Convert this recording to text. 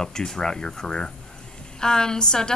Up to throughout your career? So.